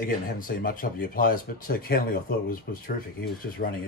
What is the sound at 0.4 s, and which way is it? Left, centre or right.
Speech, left.